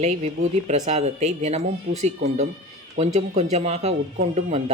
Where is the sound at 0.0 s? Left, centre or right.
Right.